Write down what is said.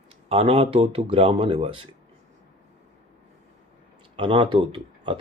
అనాతోతు గ్రామ నివాసి. అనాతోతు.